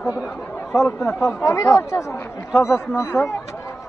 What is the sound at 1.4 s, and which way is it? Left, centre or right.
Speech, left.